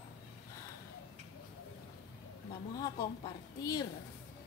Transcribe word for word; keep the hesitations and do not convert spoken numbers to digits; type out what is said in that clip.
Vamos a compartir.